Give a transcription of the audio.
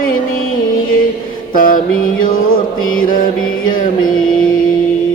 நீயே தமியோர் திரவியமே.